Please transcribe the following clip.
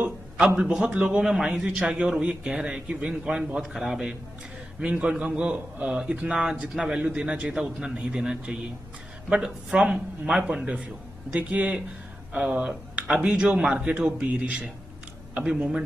अब बहुत लोगों में मायूसी छा गई और वो ये कह रहे हैं कि विंग कॉइन बहुत ख़राब है, विंग कॉइन को हमको इतना जितना वैल्यू देना चाहिए था उतना नहीं देना चाहिए। But from my point of view देखिए, अभी जो मार्केट है वो बीरिश है, अभी मूवमेंट।